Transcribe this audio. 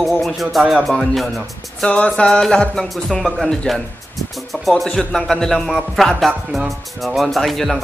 Cooking show tayo, abangan nyo, no? So, sa lahat ng gustong mag-ano dyan, magpa-photoshoot ng kanilang mga product, no? So, kontakin nyo lang.